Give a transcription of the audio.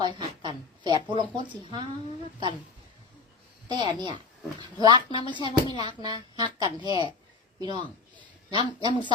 อยฮักกัน แฝดผู้ลางคนสิฮักกัน แต่อันเนี่ย รักนะ ไม่ใช่ว่าไม่รักนะ ฮักกันแท้พี่น้อง ยามมื้อเช้า